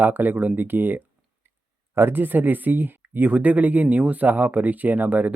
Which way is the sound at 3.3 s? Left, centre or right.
Right.